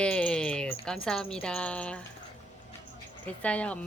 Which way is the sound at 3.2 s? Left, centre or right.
Centre.